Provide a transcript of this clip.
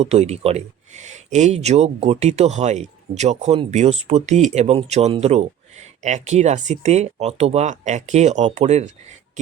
তৈরি করে। এই যোগ গঠিত হয় যখন বৃহস্পতি এবং চন্দ্র একই রাশিতে অথবা একে অপরের।